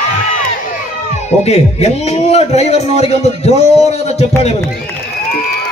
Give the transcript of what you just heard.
Okay, ಎಲ್ಲ ಡ್ರೈವರ್ನವರಿಗೆ ಒಂದು ಜೋರಾದ ಚಪ್ಪಾಳೆ ಬರಲಿ.